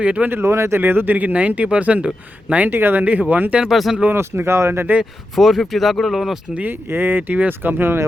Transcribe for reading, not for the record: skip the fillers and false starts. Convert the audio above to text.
ఎటువంటి లోన్ అయితే లేదు దీనికి. 90%, 90 కాదండి, 110% లోన్ వస్తుంది. కావాలంటే అంటే 450 దాకా కూడా లోన్ వస్తుంది ఏ టీవీఎస్ కంపెనీ.